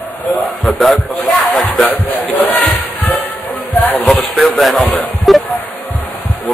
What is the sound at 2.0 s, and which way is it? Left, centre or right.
Speech, left.